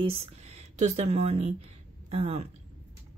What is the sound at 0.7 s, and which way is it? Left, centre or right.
Speech, right.